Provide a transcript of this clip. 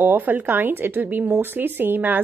of alkynes. It will be mostly same as